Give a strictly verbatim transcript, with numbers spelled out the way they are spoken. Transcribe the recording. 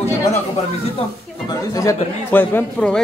Bueno, con permisito, con permiso. Es cierto. Pues buen provecho.